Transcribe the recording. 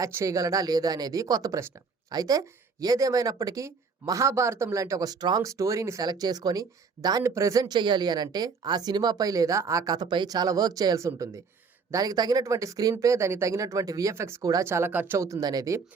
చేయగలడా లేదా అనేది కొత్త ప్రశ్న. అయితే ఏదేమైనప్పటికీ మహాభారతం లాంటి ఒక స్ట్రాంగ్ స్టోరీని సెలెక్ట్ చేసుకొని దాన్ని ప్రజెంట్ చేయాలి అని అంటే ఆ సినిమాపై లేదా ఆ కథపై చాలా వర్క్ చేయాల్సి ఉంటుంది. దానికి తగినటువంటి స్క్రీన్ ప్లే, దానికి తగినటువంటి విఎఫ్ఎక్స్ కూడా చాలా ఖర్చు అవుతుంది అనేది.